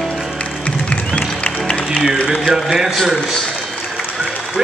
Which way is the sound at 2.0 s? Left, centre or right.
Centre.